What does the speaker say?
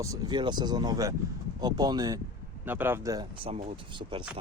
Wielosezonowe opony. Naprawdę samochód w super stanie.